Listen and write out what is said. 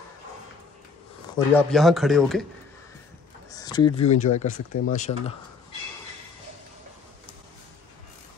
और ये आप यहाँ खड़े होके street view enjoy कर सकते हैं माशाल्लाह।